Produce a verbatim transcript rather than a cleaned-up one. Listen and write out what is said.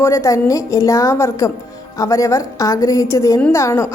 തന്നെ എല്ലാവർക്കും അവരവർ ആഗ്രഹിച്ചത് എന്താണോ.